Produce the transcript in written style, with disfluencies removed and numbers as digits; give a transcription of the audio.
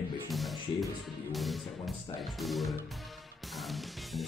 But you may share this with the audience. At one stage, we were in the